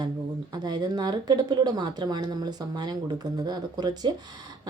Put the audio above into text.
പോകുന്നു. അതായത് നറുക്കെടുപ്പിലൂടെ മാത്രമാണ് നമ്മൾ സമ്മാനം കൊടുക്കുന്നത്. അത് കുറച്ച്.